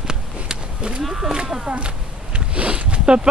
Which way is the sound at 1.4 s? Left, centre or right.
Centre.